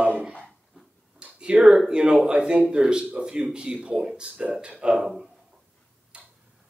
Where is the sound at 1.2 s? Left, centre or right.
Right.